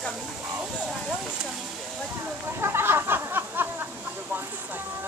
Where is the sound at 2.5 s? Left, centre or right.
Right.